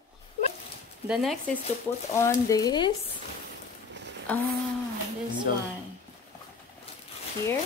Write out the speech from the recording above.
The next is to put on this. This one. Here.